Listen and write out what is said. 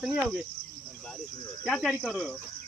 नहीं आओगे? क्या तैयारी कर रहे हो?